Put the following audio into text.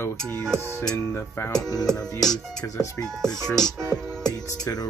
He's in the fountain of youth, 'cause I speak the truth. Beats to the